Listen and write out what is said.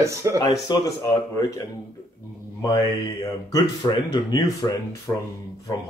I saw this artwork, and my good friend, or new friend from